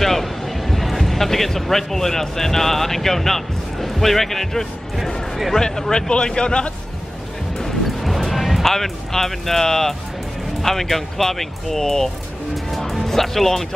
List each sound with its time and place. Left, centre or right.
0.0 s speech: centre
5.6 s speech: left
8.0 s music: centre
8.6 s speech: centre
12.7 s speech: centre